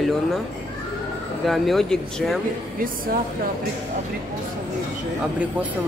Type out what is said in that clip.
Алена. Да, медик, джем. Без сахара, абрикосовый джем. Абрикосовый.